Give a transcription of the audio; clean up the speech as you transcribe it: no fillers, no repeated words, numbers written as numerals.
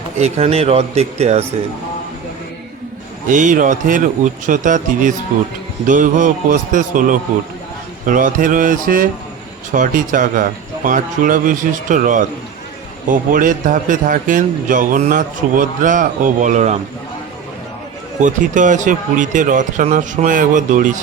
এখানে রথ দেখতে আসে। এই রথের উচ্চতা 30 ফুট, দৈর্ঘ্য ও প্রস্থে 16 ফুট। রথে রয়েছে 6টি চাকা, 5 চূড়া বিশিষ্ট রথ। ওপরের ধাপে থাকেন জগন্নাথ, সুভদ্রা ও বলরাম। কথিত আছে, পুরীতে রথ টানার সময় একবার দড়ি।